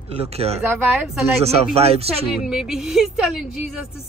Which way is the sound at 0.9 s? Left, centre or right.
Centre.